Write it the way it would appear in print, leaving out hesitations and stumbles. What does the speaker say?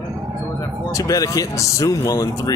Too bad I can't zoom well in 3.